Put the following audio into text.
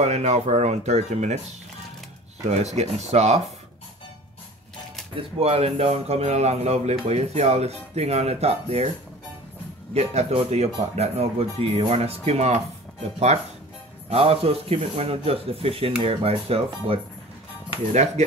Boiling now for around 30 minutes, so it's getting soft. It's boiling down, coming along lovely, but you see all this thing on the top there? Get that out of your pot. That no good to you. You want to skim off the pot. I also skim it when it's just the fish in there by itself, but yeah, that's getting.